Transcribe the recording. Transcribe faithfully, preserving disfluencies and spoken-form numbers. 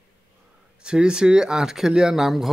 Shri Shri Athkheliya namghar.